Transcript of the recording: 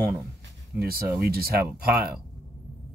On them. We just have a pile.